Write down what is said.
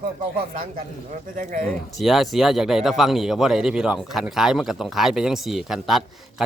ความเก่าความหลังกันมันเป็นจังได เสียอยากได้แต่ฟังนี่ก็บ่ได้เด้พี่น้องคันขายมันก็ต้องขายไปจังซี่คันตัดคัน